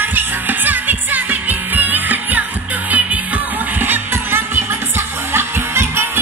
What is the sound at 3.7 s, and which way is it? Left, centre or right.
Music, right.